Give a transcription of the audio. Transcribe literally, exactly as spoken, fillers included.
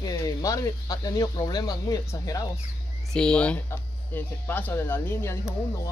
Que Marvin ha tenido problemas muy exagerados. Sí. Va, eh, se pasa de la línea, dijo uno.